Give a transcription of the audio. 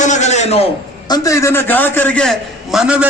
ಮೂಲಗಳೇನು ಅಂತ ಇದನ್ನ ಗ್ರಾಹಕರಿಗೆ ಮನದ.